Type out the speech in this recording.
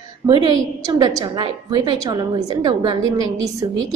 Mới đây, trong đợt trở lại với vai trò là người dẫn đầu đoàn liên ngành đi xử lý.